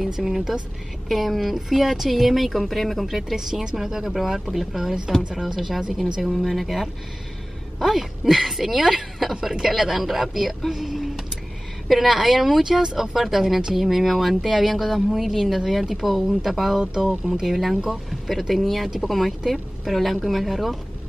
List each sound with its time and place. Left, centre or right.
0.2 s a woman's voice: centre
3.7 s speech: centre
6.3 s a woman's voice: centre
12.6 s speech: centre
18.5 s a woman's voice: centre